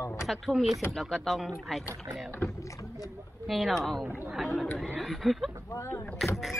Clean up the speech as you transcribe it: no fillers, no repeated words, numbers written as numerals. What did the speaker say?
สักทุ่ม 20เราก็ต้องพายกลับไปแล้ว นี่เราเอาพัดมาด้วย